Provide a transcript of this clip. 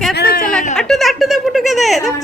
এত চালাক। আটটু দে, আটটু দে, পুটুকে দে।